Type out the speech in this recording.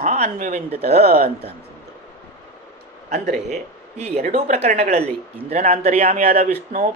ಅನ್ವಿವಿಂದತ ಅಂತಂತಂದರು. ಅಂದರೆ ಈ ಎರಡೂ ಪ್ರಕರಣಗಳಲ್ಲಿ ಇಂದ್ರನ ಅಂತರ್ಯಾಮಿಯಾದ ವಿಷ್ಣು.